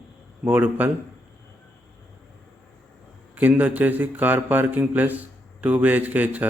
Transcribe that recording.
Boduppal. కింద వచ్చేసి car parking plus 2 BHK ఇచ్చారు.